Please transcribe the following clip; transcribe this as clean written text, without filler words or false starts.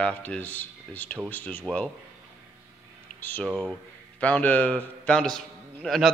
Shaft is toast as well. So found another.